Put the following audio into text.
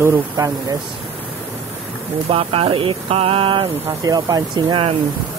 Durukan guys. Mau bakar ikan hasil pancingan.